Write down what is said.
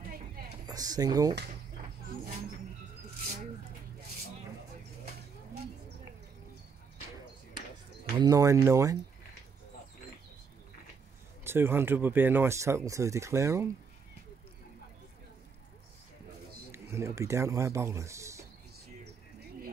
A single. 199. 200 would be a nice total to declare on. And it'll be down to our bowlers.